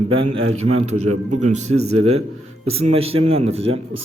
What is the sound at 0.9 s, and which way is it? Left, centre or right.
Speech, right.